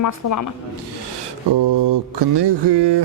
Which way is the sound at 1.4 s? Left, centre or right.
Right.